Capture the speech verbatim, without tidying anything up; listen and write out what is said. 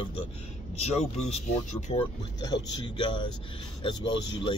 Of the Jobu Sports Report without you guys, as well as you ladies.